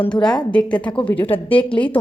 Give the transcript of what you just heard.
বন্ধুরা দেখতে থাকো, ভিডিওটা দেখলেই।